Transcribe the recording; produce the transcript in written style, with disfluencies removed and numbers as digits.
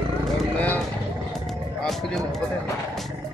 और मैं आपके लिए मोहब्बत है।